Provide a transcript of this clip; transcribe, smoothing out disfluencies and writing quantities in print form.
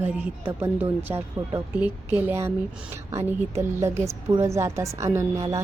इथं पण दोन चार फोटो क्लिक केले आम्ही. आणि इथं लगेच पुढं जाताच अनन्याला.